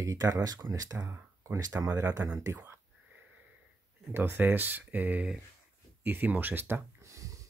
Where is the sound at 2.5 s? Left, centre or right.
Right.